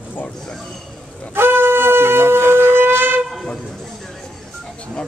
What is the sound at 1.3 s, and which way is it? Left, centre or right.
Shofar, right.